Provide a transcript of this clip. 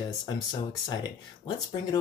I'm so excited. Let's bring it over.